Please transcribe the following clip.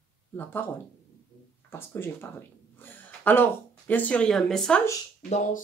La parole, parce que j'ai parlé. Alors, bien sûr, il y a un message dans.